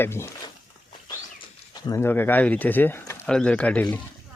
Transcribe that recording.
અને જો કંઈક આવી રીતે છે હળદર કાઢેલી.